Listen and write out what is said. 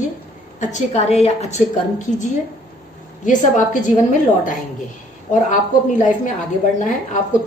अच्छे कार्य या अच्छे कर्म कीजिए, ये सब आपके जीवन में लौट आएंगे और आपको अपनी लाइफ में आगे बढ़ना है। आपको।